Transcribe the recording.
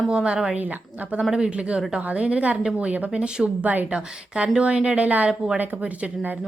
പോകാൻ വേറെ വഴിയില്ല. അപ്പോൾ നമ്മുടെ വീട്ടിൽ കയറും കേട്ടോ. അത് കഴിഞ്ഞിട്ട് കറണ്ട് പോയി. അപ്പോൾ പിന്നെ ശുഭായിട്ടോ. കറണ്ട് പോയതിന്റെ ഇടയിൽ ആരെ പൂവടയൊക്കെ പൊരിച്ചിട്ടുണ്ടായിരുന്നു.